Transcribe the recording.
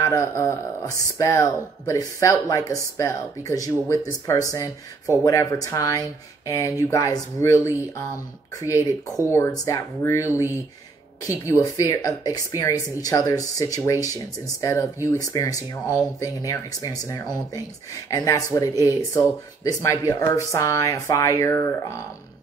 A spell, but it felt like a spell because you were with this person for whatever time and you guys really created chords that really keep you a fear of experiencing each other's situations instead of you experiencing your own thing and they're experiencing their own things. And that's what it is. So this might be an earth sign, a fire,